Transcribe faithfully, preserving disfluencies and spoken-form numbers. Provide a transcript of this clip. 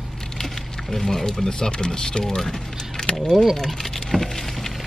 I didn't want to open this up in the store. Oh.